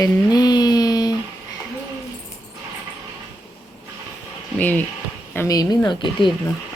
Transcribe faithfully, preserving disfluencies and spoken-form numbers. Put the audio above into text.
പിന്നെ മീമി, ഞാൻ മീമി നോക്കിയിട്ടിരുന്നു.